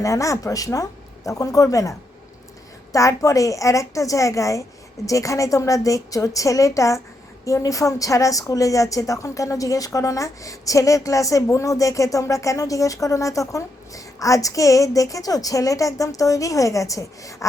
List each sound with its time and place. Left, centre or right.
0.0 s a woman's voice: left